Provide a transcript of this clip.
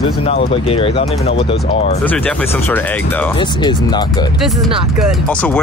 This does not look like gator eggs. I don't even know what those are. Those are definitely some sort of egg, though. This is not good. This is not good. Also, where